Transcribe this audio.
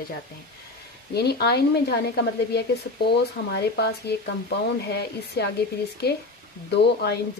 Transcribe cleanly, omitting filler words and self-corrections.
जाते हैं। यानी आयन में जाने का मतलब यह है कि सपोज हमारे पास ये कंपाउंड है, इससे आगे फिर इसके दो आयन्स।